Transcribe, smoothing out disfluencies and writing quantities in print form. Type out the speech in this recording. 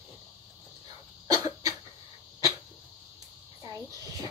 Sorry.